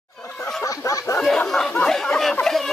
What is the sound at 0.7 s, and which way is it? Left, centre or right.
Snicker, left.